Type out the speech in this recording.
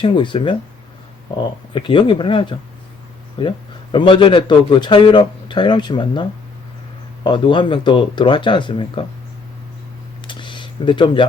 친구 있으면 이렇게 영입을 해야죠. 그죠? 얼마 전에 또 그 차유람 씨 맞나? 누구 한 명 또 들어왔지 않습니까? 근데 좀